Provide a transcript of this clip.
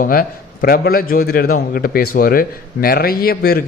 பிரபல ஜோதிடர் தான் உங்ககிட்ட பேசுவார். நிறைய பேருக்கு.